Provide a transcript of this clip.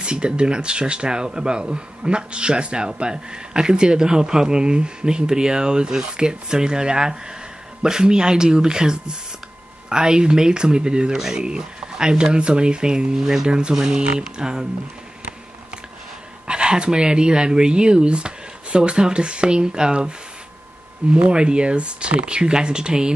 See that they're not stressed out about, I'm not stressed out, but I can see that they don't have a problem making videos or skits or anything like that. But for me, I do, because I've made so many videos already. I've done so many things. I've done so many, I've had so many ideas I've reused, so I still have to think of more ideas to keep you guys entertained.